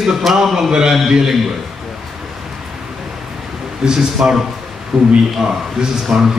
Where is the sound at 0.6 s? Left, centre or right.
Centre.